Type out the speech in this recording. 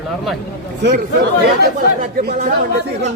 नाही. राज्यपाल.